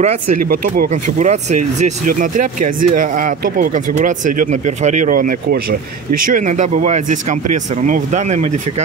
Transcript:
Либо топовая конфигурация здесь идет на тряпке, а топовая конфигурация идет на перфорированной коже. Еще иногда бывает здесь компрессор, но в данной модификации.